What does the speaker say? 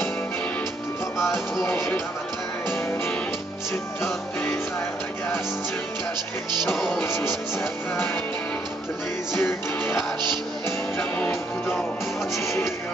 T'es pas mal trop fine à matin. Tu te donnes des airs d'agace, tu me caches quelque chose, c'est certain. T'as les yeux qui crachent, l'amour coudon, as-tu fini?